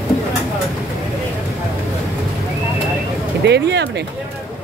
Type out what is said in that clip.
दे दिए आपने?